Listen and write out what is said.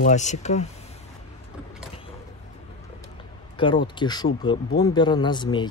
Классика. Короткие шубы бомбера на змейке.